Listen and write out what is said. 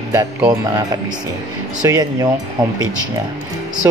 .com mga kabisi. So yan yung homepage niya. So